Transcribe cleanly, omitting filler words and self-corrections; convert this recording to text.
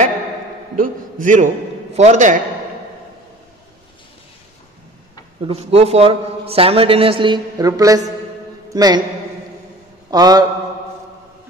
To 0. For that, to go for simultaneously replacement or.